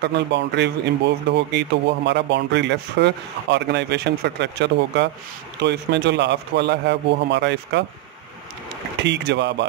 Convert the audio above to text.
External boundaries imposed होगी तो वो हमारा boundary less organisation structure होगा। तो इसमें जो लास्ट वाला है वो हमारा इसका ठीक जवाब आ।